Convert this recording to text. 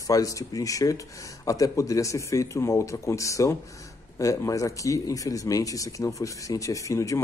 Faz esse tipo de enxerto, até poderia ser feito numa outra condição, mas aqui, infelizmente, isso aqui não foi suficiente, é fino demais.